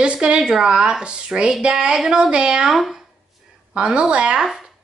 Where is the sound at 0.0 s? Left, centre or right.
Right.